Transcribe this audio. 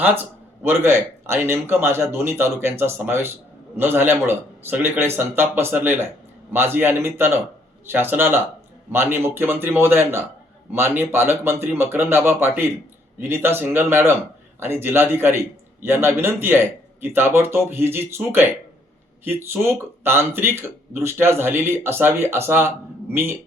हाच वर्ग आहे आणि नेमकं माझ्या दोन्ही तालुक्यांचा समावेश न झाल्यामुळं सगळीकडे संताप पसरलेला आहे. माझी या निमित्तानं शासनाला, माननीय मुख्यमंत्री महोदयांना, माननीय पालकमंत्री मकरंद आबा पाटील, विनिता सिंगल मॅडम आणि जिल्हाधिकारी यांना विनंती आहे की ताबडतोब ही जी चूक आहे, ही चूक तांत्रिक दृष्ट्या झालेली असावी असा मी.